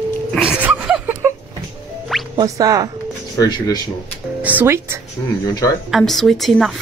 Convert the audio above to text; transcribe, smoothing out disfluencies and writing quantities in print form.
What's that? It's very traditional. Sweet? You want to try it? I'm sweet enough.